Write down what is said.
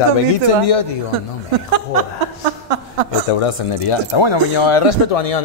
Eta begitzen diot, digo, no me jodas. Eta hura zen neria. Eta bueno, baina errespetua nion.